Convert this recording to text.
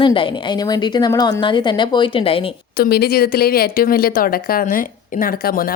ഉണ്ടായിന്. അതിന് വേണ്ടിയിട്ട് നമ്മൾ ഒന്നാം തീയതി തന്നെ പോയിട്ടുണ്ടായിനി. തുമ്പീന്റെ ജീവിതത്തിലെ ഏറ്റവും വലിയ തുടക്കമാണ് നടക്കാൻ പോകുന്നത്.